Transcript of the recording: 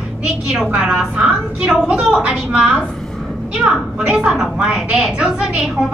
2キロから3キロほどあります。今お姉さんの前で上手に本